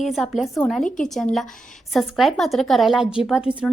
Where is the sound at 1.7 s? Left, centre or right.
Centre.